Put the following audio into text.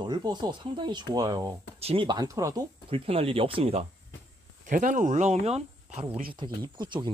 넓어서 상당히 좋아요. 짐이 많더라도 불편할 일이 없습니다. 계단을 올라오면 바로 우리 주택의 입구 쪽인데.